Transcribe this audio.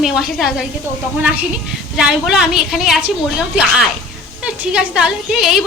মে মাসের 13 তারিখে, তো তখন আসেনি। তো আমি বললাম আমি এখানেই আছি মরিগ্রাম, তুই আয়। ঠিক আছে তাহলে। দিয়ে এই।